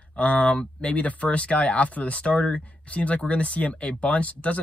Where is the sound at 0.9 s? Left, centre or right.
Left.